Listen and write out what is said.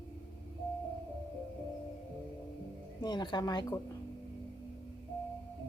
นี่นะคะไม้กด